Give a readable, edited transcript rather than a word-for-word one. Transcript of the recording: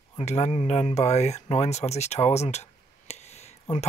Und landen dann bei 29.000. Und ein paar